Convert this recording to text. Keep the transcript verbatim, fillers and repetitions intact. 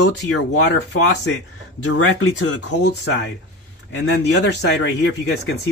Go to your water faucet directly to the cold side. And then the other side right here, if you guys can see.